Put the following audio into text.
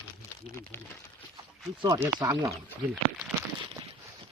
มันสอดเห็ดสามเหงานี่